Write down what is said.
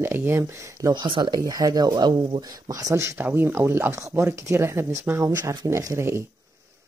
الأيام لو حصل اي حاجة أو ما حصلش تعويم، أو الأخبار الكتير اللي إحنا بنسمعها ومش عارفين اخرها إيه.